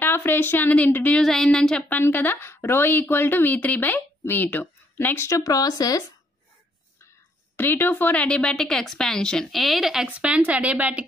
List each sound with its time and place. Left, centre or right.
0.0 s a woman's voice: left
1.1 s a woman's voice: centre
1.9 s speech: left
5.3 s speech: left
7.5 s a woman's voice: left; by 10.0 s centre
10.0 s speech: centre